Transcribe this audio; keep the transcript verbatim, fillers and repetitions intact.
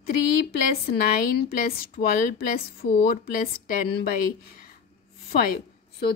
Three plus nine plus twelve plus four plus ten by five. So.